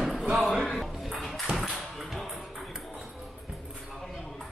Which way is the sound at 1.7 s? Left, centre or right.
Centre.